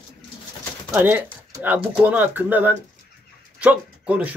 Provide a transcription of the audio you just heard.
Hani ya bu konu hakkında ben çok konuşurum.